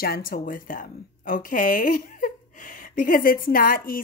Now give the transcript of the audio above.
Gentle with them, okay? Because it's not easy.